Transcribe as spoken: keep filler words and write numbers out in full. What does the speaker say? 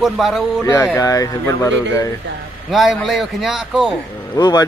Handphone baru ni. Ya guys, handphone baru guys. Ngai meleu kenyak aku. Oh, banyak.